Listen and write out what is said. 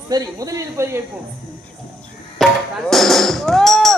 சரி, முதலில் போய் வைப்போம். ஓ.